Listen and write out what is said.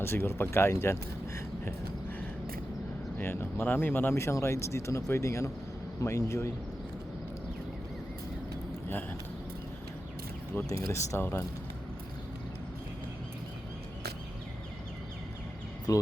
Siguro pagkain dyan. Ayan, oh. Marami, marami siyang rides dito na pwedeng ano, ma-enjoy. Yan. Floating restaurant.